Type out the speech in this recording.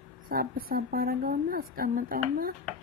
ሳብ ሳብ አረገውና አስቀምጠውና።